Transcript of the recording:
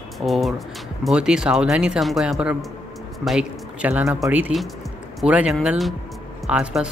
और बहुत ही सावधानी से हमको यहाँ पर बाइक चलाना पड़ी थी। पूरा जंगल आसपास।